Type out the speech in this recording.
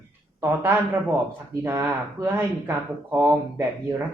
ต่อต้านระบอบศักดินาเพื่อให้มีการปกครองแบบมีรัฐ